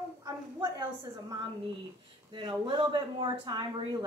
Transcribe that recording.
I mean, what else does a mom need than a little bit more time relaxing?